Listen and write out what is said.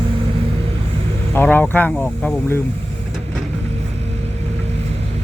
เอาราวข้างออกครับผมลืม